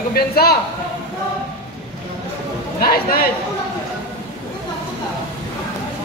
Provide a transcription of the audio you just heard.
Kumpiyansa! Nice, nice!